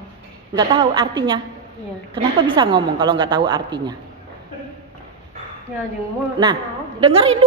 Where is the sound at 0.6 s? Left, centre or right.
Centre.